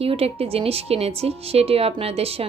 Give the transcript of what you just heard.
Cute একটি জিনিস কিনেছি, সেটিও আপনাদের সঙ্গে।